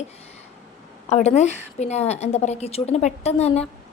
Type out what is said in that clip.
അവിടുന്ന് പിന്നെ എന്താ പറയുക, കിച്ചൂട്ടിന് പെട്ടെന്ന് തന്നെ.